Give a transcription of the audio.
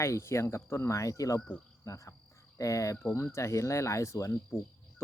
ล้เคียงกับต้นไม้ที่เราปลูกนะครับ แต่ผมจะเห็นหลาย ๆ สวนปลูก